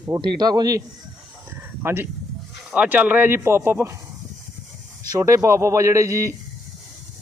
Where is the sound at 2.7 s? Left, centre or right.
Centre.